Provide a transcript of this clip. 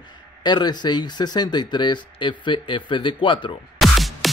RCI 63 FFD4.